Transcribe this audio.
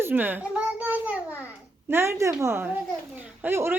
Mü? Burada da var. Nerede var? Burada da. Hadi oraya.